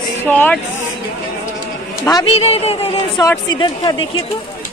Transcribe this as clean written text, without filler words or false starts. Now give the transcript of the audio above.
Shorts भाभी इधर इधर इधर, इधर शॉर्ट्स इधर था, देखिए तो।